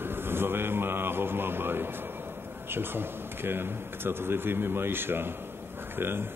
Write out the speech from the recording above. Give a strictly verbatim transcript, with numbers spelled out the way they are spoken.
הדברים הרוב מהבית. שלך. כן, קצת ריבים עם האישה, כן.